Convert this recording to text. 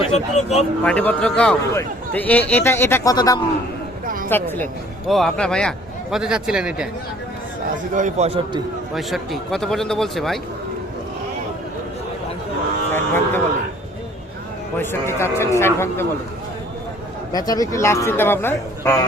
পাটিপত্র কম। তো এটা কত দাম চাচ্ছিলেন? ও আপনার ভাইয়া কত চাচ্ছিলেন এটা? 65। 65। কত পর্যন্ত বলছে ভাই? 60 ভাঙতে বলে। 65 চাচ্ছেন, 60 ভাঙতে বলে। বেচা বিক্রি লাস্ট চিন্তা ভাবনা?